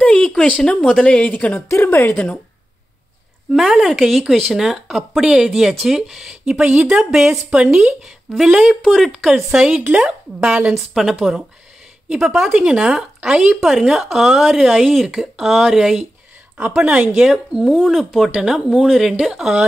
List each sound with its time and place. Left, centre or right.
0.0 s a sound: centre
0.8 s speech: centre
3.5 s speech: centre
8.8 s speech: centre
9.1 s speech: centre
10.7 s speech: centre
16.5 s speech: centre
17.7 s speech: centre
18.3 s speech: centre